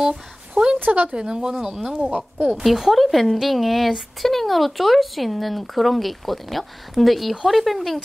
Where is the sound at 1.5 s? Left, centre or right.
Centre.